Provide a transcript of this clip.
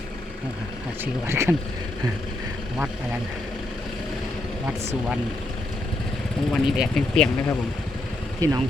หาชื่อวัดกัน วัดอะไรนะ วัดสุวรรณ โอ้วันนี้แดดเปรี้ยงๆเลยครับผม ที่หนอง